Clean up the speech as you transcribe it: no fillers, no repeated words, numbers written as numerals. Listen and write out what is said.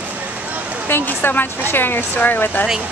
Thank you so much for sharing your story with us. Thank